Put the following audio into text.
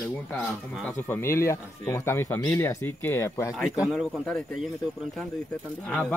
Pregunta cómo está su familia, cómo está mi familia, así que pues aquí está. Ay, Como no le voy a contar, ayer me estuvo preguntando y usted también. Ah,